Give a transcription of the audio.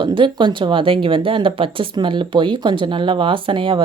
வந்து கொஞ்சம் வதங்கி வந்து அந்த பச்சை ஸ்மெல்லு போய் கொஞ்சம் நல்லா வாசனையாக.